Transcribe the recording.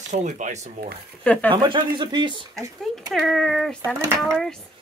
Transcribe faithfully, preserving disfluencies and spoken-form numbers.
Totally buy some more. How much are these a piece? I think they're seven dollars.